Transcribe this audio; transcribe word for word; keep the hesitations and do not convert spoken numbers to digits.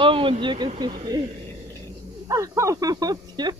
Oh mon dieu, qu'est-ce que je fais? Oh mon dieu.